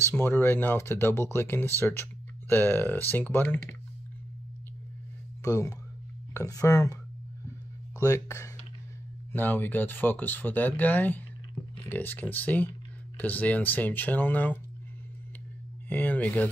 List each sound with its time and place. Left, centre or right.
0.2 s speech: left
5.4 s speech: left
8.0 s speech: left
9.3 s speech: left
15.9 s speech: left